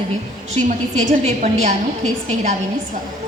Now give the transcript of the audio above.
શ્રીમતી સેજલબેન પંડ્યાનું ખેસ પહેરાવીને સ્વાગત.